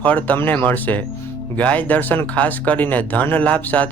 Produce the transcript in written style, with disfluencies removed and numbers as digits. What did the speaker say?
ફળ તમને મળશે. ગાય દર્શન ખાસ કરીને ધન લાભ સાથે.